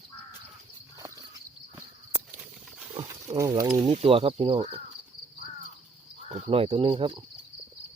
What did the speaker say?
โอ้ หลังนี้มีตัวครับพี่น้อง กบน้อยตัวหนึ่งครับ